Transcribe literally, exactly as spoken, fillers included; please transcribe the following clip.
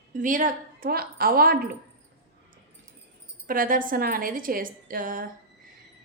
వీరత్వ అవార్డులు ప్రదర్శన అనేది చే.